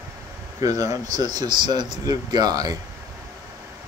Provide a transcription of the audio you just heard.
Because I'm such a sensitive guy.